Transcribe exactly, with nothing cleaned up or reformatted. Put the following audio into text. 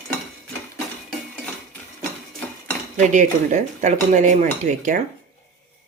Ready ആയിട്ടുണ്ട്. തണുക്കുന്നതിനായി മാറ്റി വയ്ക്കാം.